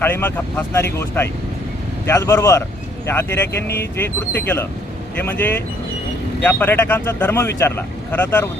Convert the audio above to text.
काळीमा फासणारी गोष्ट आहे. त्याचबरोबर त्या अतिरेक्यांनी जे कृत्य केलं ते म्हणजे त्या पर्यटकांचा धर्म विचारला. खरं तर.